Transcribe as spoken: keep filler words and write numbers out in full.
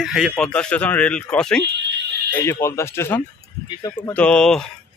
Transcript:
এই যে Falta station rail crossing, এই যে ফলতা স্টেশন। তো।